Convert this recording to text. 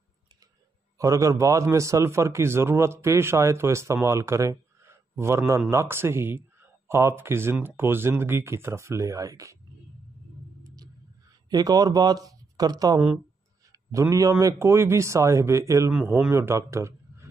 और अगर बाद में सल्फ़र की ज़रूरत पेश आए तो इस्तेमाल करें, वरना नक्स ही आपकी को ज़िंदगी की तरफ ले आएगी। एक और बात करता हूँ, दुनिया में कोई भी साहिब इल्म होम्यो डॉक्टर।